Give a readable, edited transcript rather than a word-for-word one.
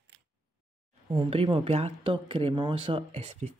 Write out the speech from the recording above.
Un primo piatto cremoso e sfizioso.